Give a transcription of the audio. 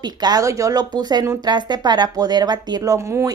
Picado. Yo lo puse en un traste para poder batirlo muy